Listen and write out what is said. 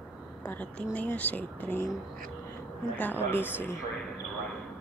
Parating na yung Skytrain. Yung tao busy.